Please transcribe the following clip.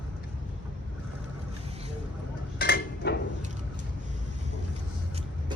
(no speech)